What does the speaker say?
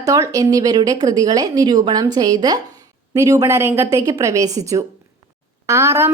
എന്നിവരുടെ കൃതികളെ നിരൂപണം ചെയ്ത് നിരൂപണ രംഗത്തേക്ക് പ്രവേശിച്ചു. ആറാം